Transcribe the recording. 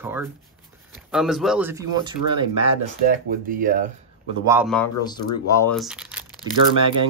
Card. As well as if you want to run a Madness deck with the Wild Mongrels, the Rootwallas, the Gurmag.